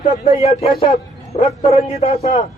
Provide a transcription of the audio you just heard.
नाही या देशात रक्तरंजित असा.